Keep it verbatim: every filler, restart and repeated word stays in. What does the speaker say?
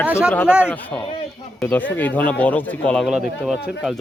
সত্তর হাজার টাকা শ। দর্শক, এই ধরনের বড় কলাগুলা দেখতে পাচ্ছেন কাল।